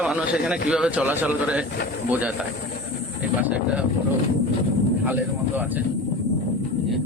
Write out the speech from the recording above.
মানুষ এখানে কিভাবে চলাচল করে বোঝা যায়। এই পাশে একটা বড় খালের মতো আছে।